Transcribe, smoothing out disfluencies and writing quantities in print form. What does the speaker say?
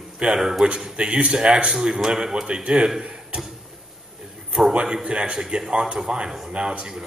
better, which they used to actually limit what they did for what you could actually get onto vinyl, and now it's even